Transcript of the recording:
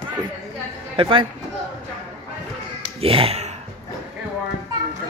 High five. Yeah.